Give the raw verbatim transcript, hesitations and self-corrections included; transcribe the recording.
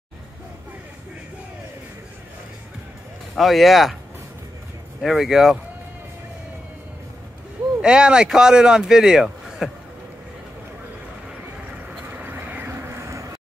Oh yeah. There we go. And I caught it on video.